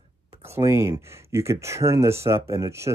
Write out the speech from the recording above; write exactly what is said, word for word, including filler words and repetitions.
Clean. You could turn this up and it just